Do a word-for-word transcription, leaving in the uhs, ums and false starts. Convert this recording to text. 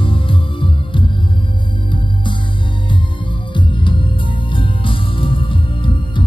(no speech)